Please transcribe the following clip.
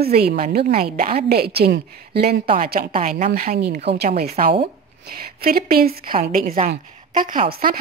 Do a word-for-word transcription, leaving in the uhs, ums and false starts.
Gì mà nước này đã đệ trình lên tòa trọng tài năm hai nghìn không trăm mười sáu. Philippines khẳng định rằng các khảo sát.